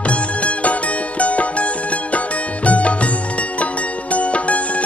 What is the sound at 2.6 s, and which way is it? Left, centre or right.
Music, left.